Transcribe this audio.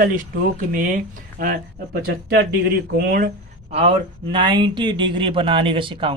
Stroke में 75 degree कोण और 90 डिग्री बनाने का सिखाऊंगा।